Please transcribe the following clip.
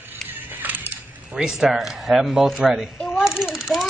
Restart. Have them both ready. It wasn't bad.